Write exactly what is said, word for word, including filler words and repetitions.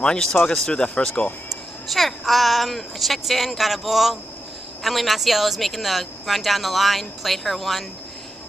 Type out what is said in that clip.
Why don't you just talk us through that first goal? Sure. Um, I checked in, got a ball. Emily Masiello was making the run down the line, played her one.